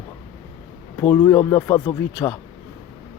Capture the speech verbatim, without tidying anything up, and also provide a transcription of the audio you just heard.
Polują na Fazowicza.